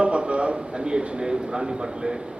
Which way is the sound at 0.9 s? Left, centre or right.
Right.